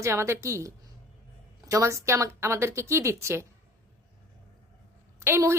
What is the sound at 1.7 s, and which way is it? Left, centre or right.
Speech, right.